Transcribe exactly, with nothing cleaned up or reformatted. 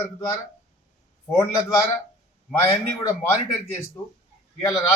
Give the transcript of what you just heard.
ద్వారా, ఫోన్ల ద్వారా మా అన్ని కూడా మానిటర్ చేస్తూ ఇవాళ.